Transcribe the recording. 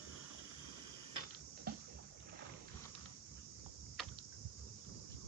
(no speech)